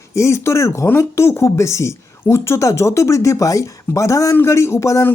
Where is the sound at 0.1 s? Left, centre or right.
Left.